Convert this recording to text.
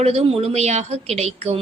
முழுமையாக கிடைக்கும்.